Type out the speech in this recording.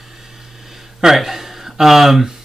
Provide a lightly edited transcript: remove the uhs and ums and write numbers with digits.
All right.